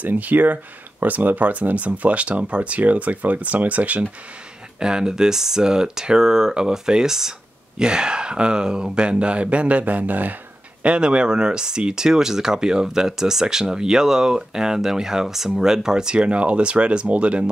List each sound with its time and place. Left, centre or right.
0.0 s speech: right
4.7 s speech: centre; by 10.3 s right
10.8 s speech: centre